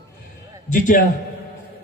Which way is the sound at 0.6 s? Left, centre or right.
Left.